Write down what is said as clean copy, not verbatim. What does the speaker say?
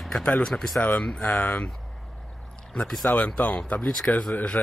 Kapelusz napisałem tą tabliczkę, że